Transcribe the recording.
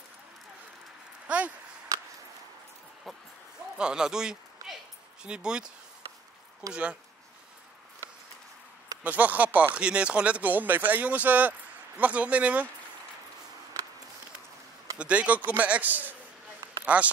Hi. Oh, nou, doei. Als je niet boeit, kom eens hier. Maar het is wel grappig. Je neemt gewoon letterlijk de hond mee. Van, hé jongens, je mag de hond meenemen? Dat deed ik ook op mijn ex. Haar.